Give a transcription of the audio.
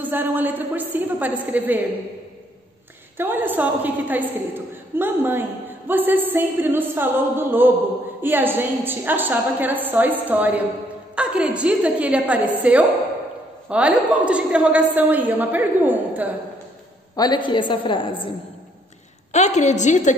Usaram a letra cursiva para escrever. Então, olha só o que está escrito. Mamãe, você sempre nos falou do lobo e a gente achava que era só história. Acredita que ele apareceu? Olha o ponto de interrogação aí, é uma pergunta. Olha aqui essa frase. Acredita